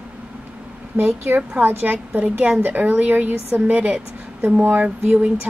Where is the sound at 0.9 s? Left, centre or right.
Right.